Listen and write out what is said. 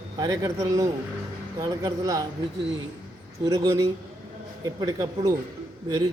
కార్యకర్తల అభివృద్ధిని చూరగొని ఎప్పటికప్పుడు.